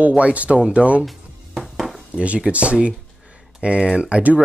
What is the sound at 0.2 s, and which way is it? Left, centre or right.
Speech, right.